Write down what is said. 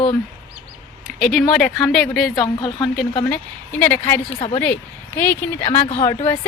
এদিন মই দেখাম দেই গোটেই জংঘলখন কেনেকুৱা, মানে এনে দেখাই দিছোঁ, চাব দেই। সেইখিনিত আমাৰ ঘৰটো আছে।